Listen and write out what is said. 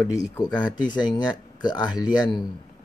Diikutkan hati, saya ingat keahlian.